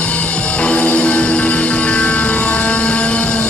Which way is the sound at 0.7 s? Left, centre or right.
Left.